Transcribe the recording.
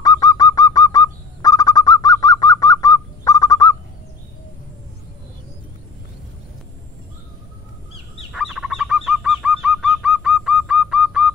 (no speech)